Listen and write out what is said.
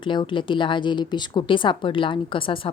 उठल्या उठल्या तिला हा जेलीफिश कुठे सापडला आणि कसा.